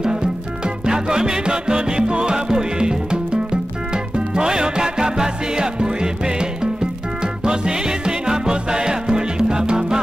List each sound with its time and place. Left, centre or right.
0.0 s music: centre